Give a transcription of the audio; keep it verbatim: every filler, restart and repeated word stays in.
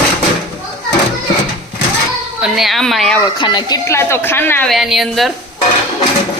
અને આમાંય આવે ખાના. કેટલા તો ખાના આવે આની અંદર.